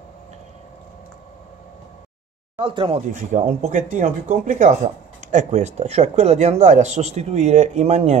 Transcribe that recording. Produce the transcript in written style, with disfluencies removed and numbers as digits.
Altra modifica un pochettino più complicata è questa, cioè quella di andare a sostituire i magneti.